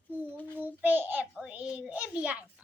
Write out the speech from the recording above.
หูหนูไปแอบเอาเองเอ้ยไม่ใหญ่